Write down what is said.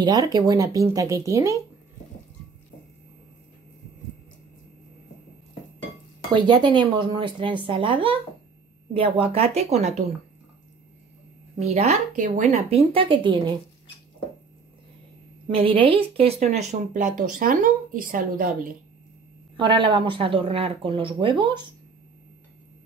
Mirad qué buena pinta que tiene. Pues ya tenemos nuestra ensalada de aguacate con atún. Mirad qué buena pinta que tiene. Me diréis que esto no es un plato sano y saludable. Ahora la vamos a adornar con los huevos.